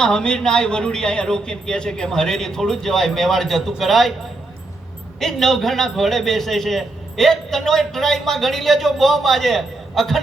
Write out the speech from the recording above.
હમીરના આ વરુડી અહીંયા રોકીને કહે છે કે એમ હરેરી થોડું જ જવાય, મેવાડ જતું કરાય. એ જ નવઘણના ઘોડે બેસે છે. એક તનોય ટ્રાઈમાં ગણી લેજો બોમ્બ આજે અખંડ.